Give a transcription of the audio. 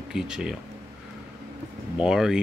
Kichio. More.